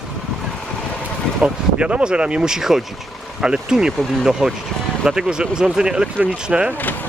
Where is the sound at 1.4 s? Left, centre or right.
Centre.